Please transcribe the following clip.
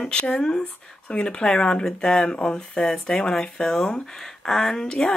So I'm going to play around with them on Thursday when I film. And yeah,